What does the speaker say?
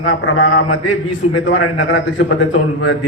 प्रभागामध्ये 20 उमेदवार आणि नगराध्यक्ष पदाचा उमेदवार.